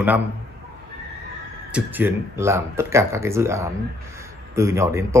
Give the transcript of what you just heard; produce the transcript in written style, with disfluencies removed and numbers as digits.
Năm trực chiến làm tất cả các cái dự án từ nhỏ đến to.